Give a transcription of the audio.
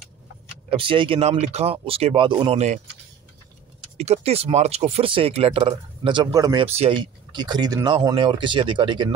FCI के नाम लिखा। उसके बाद उन्होंने 31 मार्च को फिर से एक लेटर नजफगढ़ में एफसीआई की खरीद ना होने और किसी अधिकारी के।